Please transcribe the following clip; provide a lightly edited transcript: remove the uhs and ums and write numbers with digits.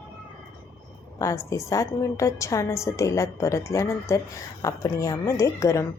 5 ते 7 मिनटात छान असं तेलात परतल्यानंतर आपण यामध्ये गरम.